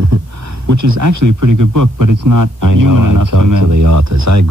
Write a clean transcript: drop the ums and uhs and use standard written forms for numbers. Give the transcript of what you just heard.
Which is actually a pretty good book, but it's not human enough for me. To the authors. I